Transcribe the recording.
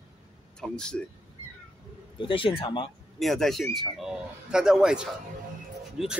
同事。有在现场吗？没有在现场。哦，他在外场。你就。